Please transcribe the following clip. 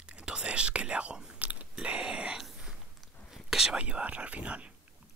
Entonces, ¿qué le hago? ¿Qué se va a llevar al final?